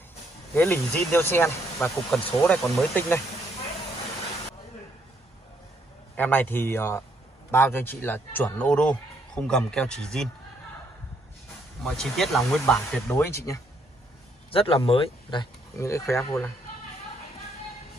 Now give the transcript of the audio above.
Ghế lỉ zin theo xe này và cục cần số này còn mới tinh đây. Em này thì bao cho anh chị là chuẩn ô tô, khung gầm keo chỉ zin. Mọi chi tiết là nguyên bản tuyệt đối anh chị nhé. Rất là mới. Đây, những cái khóe vô lăng.